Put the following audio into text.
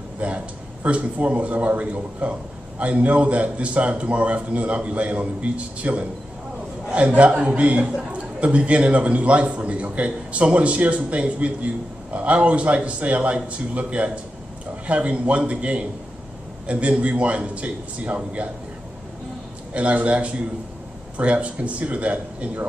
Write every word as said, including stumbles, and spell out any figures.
That, first and foremost, I've already overcome. I know that this time tomorrow afternoon, I'll be laying on the beach chilling, and that will be the beginning of a new life for me, okay? So I'm gonna share some things with you. Uh, I always like to say I like to look at uh, having won the game and then rewind the tape to see how we got there. And I would ask you to perhaps consider that in your